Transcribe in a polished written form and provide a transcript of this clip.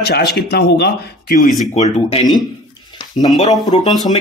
Charge कितना होगा? Q is equal to Ne। Number of protons हमें।